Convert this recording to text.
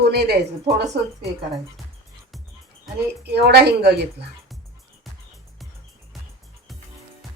नाही द्यायचं, थोडंसंच हे करायचं. आणि एवढा हिंग घेतला.